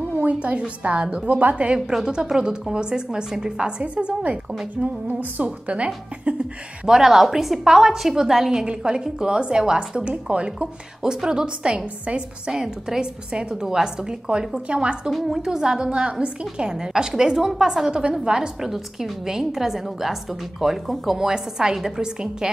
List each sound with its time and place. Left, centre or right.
0.2 s a woman's voice: right
3.8 s a woman's voice: right
6.9 s a woman's voice: centre; by 10.7 s right
11.0 s a woman's voice: centre
13.3 s a woman's voice: right
15.0 s speech: centre
15.4 s a woman's voice: centre
18.6 s a woman's voice: centre
21.2 s a woman's voice: centre